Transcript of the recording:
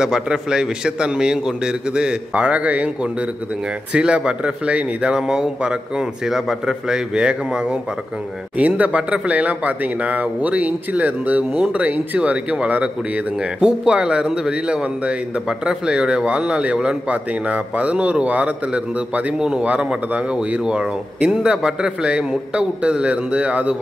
Butterfly விஷத்தன்மையும் கொண்டு இருக்குது, அழகையும் கொண்டு இருக்குதுங்க. சில பட்டர்ஃப்ளை நிதானமாகவும் பறக்கும், சில பட்டர்ஃப்ளை வேகமாகவும் பறக்குங்க. இந்த பட்டர்ஃப்ளைலாம் பார்த்தீங்கன்னா 1 இன்ச்சில இருந்து 3.5 இன்ச்சு வரைக்கும் வளரக்கூடியதுங்க. பூப்பால இருந்து வெளியில வந்த இந்த பட்டர்ஃப்ளையோட வாழ்நாள் எவ்வளோன்னு பார்த்தீங்கன்னா 11 வாரத்திலிருந்து 13 வாரம் மட்டும் தாங்க உயிர் வாழும். இந்த பட்டர்ஃப்ளை முட்டை விட்டதுல இருந்து அது